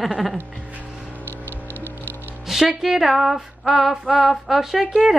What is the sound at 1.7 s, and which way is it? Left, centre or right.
Music, left.